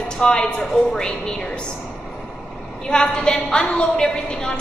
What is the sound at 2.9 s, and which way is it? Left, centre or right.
A woman's voice, centre.